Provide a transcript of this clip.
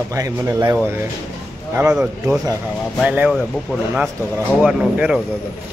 ભાઈ મને લાવ્યો છે, હાલો તો ઢોસા ખાવા. ભાઈ લાવ્યો છે બપોરનો નાસ્તો કરવા, સવારનો ફેરવતો હતો.